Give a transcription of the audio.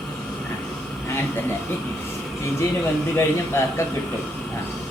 അങ്ങനെ തന്നെ എഞ്ചിന് വെന്ത് കഴിഞ്ഞ് ഒക്കെ കിട്ടും.